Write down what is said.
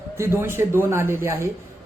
ती 202 आलेली आहे.